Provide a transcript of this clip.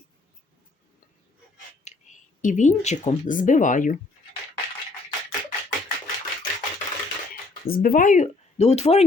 І вінчиком збиваю. Збиваю до утворення.